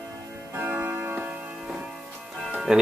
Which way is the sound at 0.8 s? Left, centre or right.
Right.